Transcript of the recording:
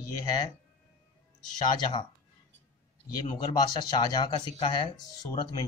ये है शाहजहां, ये मुगल बादशाह शाहजहां का सिक्का है, सूरत।